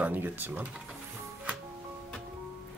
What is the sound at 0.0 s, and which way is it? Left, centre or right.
Speech, right.